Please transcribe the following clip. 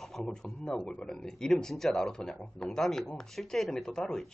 방금 존나 오글거렸네. 이름 진짜 나루토냐고? 농담이고 실제 이름이 또 따로 있죠.